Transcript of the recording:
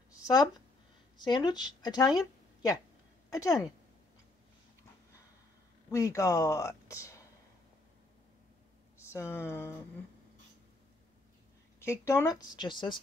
Sub? Sandwich? Italian? Yeah, Italian. We got some cake donuts, just says